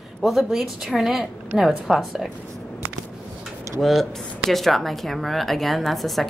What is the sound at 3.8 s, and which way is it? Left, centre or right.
A woman's voice, centre.